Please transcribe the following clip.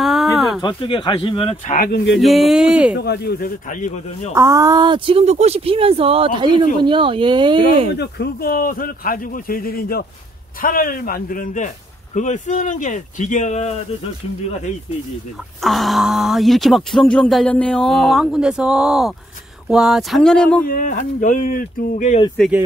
그래서 저쪽에 가시면은 작은 게 예. 꽃이 펴가지고 요새도 달리거든요. 아, 지금도 꽃이 피면서 달리는군요. 예. 그러면 이제 그것을 가지고 저희들이 이제 차를 만드는데 그걸 쓰는 게 기계가 저 준비가 돼 있어요, 저희들이. 아, 이렇게 막 주렁주렁 달렸네요. 한 군데서. 와, 작년에 뭐. 한 12개, 13개.